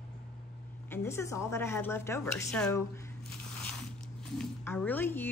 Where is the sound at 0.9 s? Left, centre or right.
Centre.